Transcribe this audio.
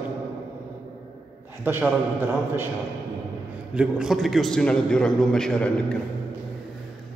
11000 درهم في الشهر. الخوت اللي كيوصيونا على الديور عملوا مشاريع الكرا.